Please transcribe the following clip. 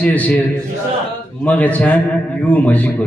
شیر شیر مہ غیچھان یو مجیکو۔